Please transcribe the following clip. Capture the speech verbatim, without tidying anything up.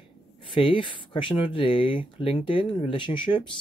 Faith, question of the day, LinkedIn, relationships.